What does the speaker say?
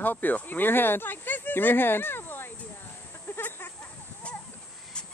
Help you. Give me your hand. Like, this is Give me your hand. Terrible idea.